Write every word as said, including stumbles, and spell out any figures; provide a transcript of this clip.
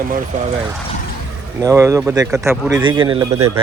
માણસો આવે અહીં. ને હવે જો બધે કથા પૂરી થઈ ગઈ ને એટલે બધા.